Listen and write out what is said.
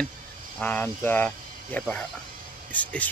And yeah, but it's